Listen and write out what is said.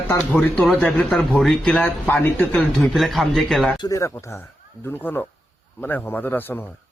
তাৰ ভৰিৰ তলত যাই পেলাই তাৰ ভৰি কেলা পানীটো কেলা ধুই পেলাই খাম যে কেলা। একচুৱেলি এটা কথা, যোনখন মানে সমাজত আছ নহয়।